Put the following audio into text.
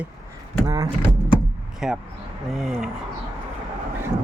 นะ แคปนี่